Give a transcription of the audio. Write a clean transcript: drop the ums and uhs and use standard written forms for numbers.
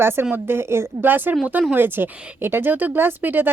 গ্লাসের মতন হয়েছে। এটা যেহেতু গ্লাস পিঠে, তাই।